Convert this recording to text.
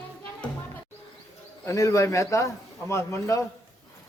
અનિલભાઈ મહેતા, અમાસ મંડળ.